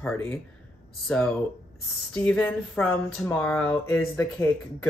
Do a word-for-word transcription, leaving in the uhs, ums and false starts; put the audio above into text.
Party. So Steven from tomorrow, is the cake good?